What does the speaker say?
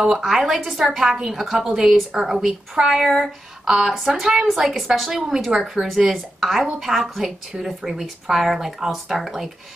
I like to start packing a couple days or a week prior. Sometimes, like, especially when we do our cruises, I will pack like 2 to 3 weeks prior. Like, I'll start like